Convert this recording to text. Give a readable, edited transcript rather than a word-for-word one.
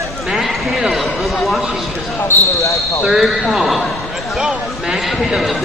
Matt Hill of Washington, third call. Matt Hill.